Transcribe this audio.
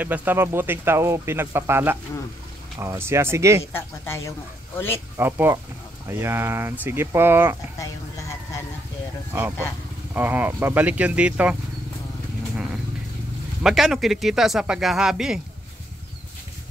Basta mabuting tao, pinagpapala. Oh, siya, sige. Kita pa tayong ulit. Opo. Ayan, sige po. Kita tayong lahat sana si Rosita. Opo. Oho, babalik yun dito. Magkano kinikita sa paghahabi?